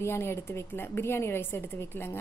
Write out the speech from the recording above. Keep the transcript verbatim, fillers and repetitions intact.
பிரியாணி எடுத்து வைக்கல, பிரியாணி ரைஸ் எடுத்து வைக்கலங்க.